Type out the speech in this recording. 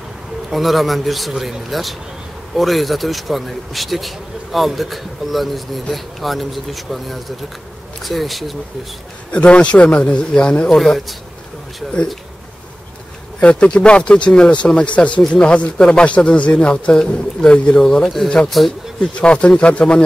Ona rağmen 1-0 yendiler. Orayı zaten 3 puanla gitmiştik. Aldık Allah'ın izniyle. Hanemize de 3 puanı yazdırdık. Sevinçliyiz, mutluyuz. Rövanşı vermediniz yani orada. Evet. Rövanşı vermedik. Evet, peki bu hafta için neler söylemek istersiniz? Şimdi hazırlıklara başladınız yeni haftayla ilgili olarak. Evet. İlk haftanın ilk antrenmanı.